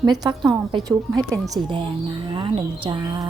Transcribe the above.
เม็ดฟักทองไปชุบให้เป็นสีแดงนะ1จาน